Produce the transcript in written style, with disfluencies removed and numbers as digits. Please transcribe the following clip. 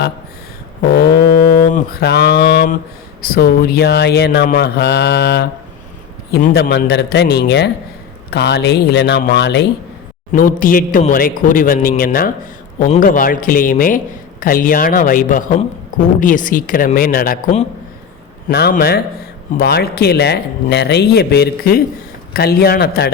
ஓம் ஹ்ராம் சூர்யாய நமஹ. இந்த மந்திரத்தை நீங்கள் காலை இல்லைனா மாலை 108 முறை கூறி வந்தீங்கன்னா உங்கள் வாழ்க்கையிலையுமே கல்யாண வைபகம் கூடிய சீக்கிரமே நடக்கும். நாம் வாழ்க்கையில் நிறைய பேருக்கு கல்யாண தடை.